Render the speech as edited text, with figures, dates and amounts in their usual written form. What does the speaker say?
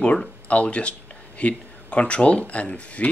I'll just hit Control and V.